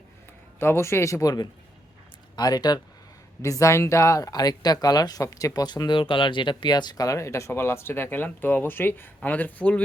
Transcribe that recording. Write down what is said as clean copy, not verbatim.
তো অবশ্যই এসে পড়বেন। আর এটার ডিজাইনটা আরেকটা কালার, সবচেয়ে পছন্দের কালার যেটা পেঁয়াজ কালার, এটা সবার লাস্টে দেখালাম। তো অবশ্যই আমাদের ফুল।